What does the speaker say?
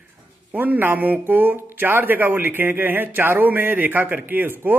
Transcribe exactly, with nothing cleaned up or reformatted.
उन नामों को चार जगह वो लिखे गए हैं, चारों में रेखा करके उसको।